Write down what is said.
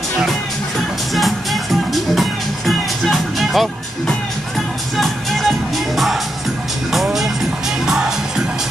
Hov.